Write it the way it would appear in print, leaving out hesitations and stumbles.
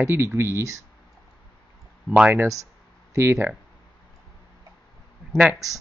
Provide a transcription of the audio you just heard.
90 degrees minus theta. Next,